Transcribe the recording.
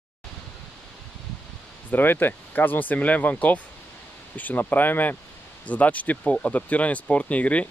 Здравейте, казвам се Милен Ванков и ще направим задачите по адаптирани спортни игри.